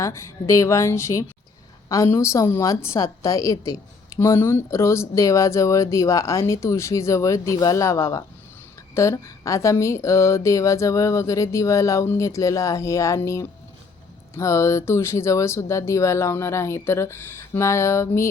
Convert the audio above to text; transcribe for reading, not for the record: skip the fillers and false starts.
देवांशी अनुसंवाद साधता येते. म्हणून रोज देवाजवळ दिवा आणि तुळशीजवळ दिवा लावावा. तर आता मी देवाजवळ वगैरे दिवा लावून घेतलेला आहे आणि तुळशीजवळसुद्धा दिवा लावणार आहे. तर मी.